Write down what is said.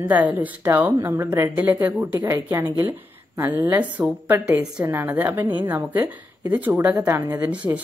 എന്തായാലും ഇഷ്ടമാവും. നമ്മൾ ബ്രെഡിലൊക്കെ കൂട്ടി കഴിക്കുകയാണെങ്കിൽ നല്ല സൂപ്പർ ടേസ്റ്റ് തന്നെയാണത്. അപ്പം ഇനി നമുക്ക് ഇത് ചൂടൊക്കെ തണിഞ്ഞതിന് ശേഷം